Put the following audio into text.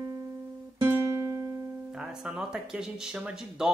Tá? Essa nota aqui a gente chama de Dó.